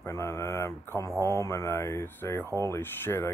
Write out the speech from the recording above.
And I come home and I say, holy shit, I